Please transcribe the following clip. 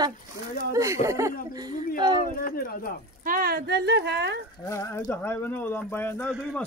Böyle adam adamıyla bulunur mu ya? Öyledir adam. Ha, deli ha. Ha, evde hayvanı olan bayanlar duymaz.